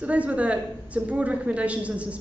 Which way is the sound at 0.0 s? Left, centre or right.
Centre.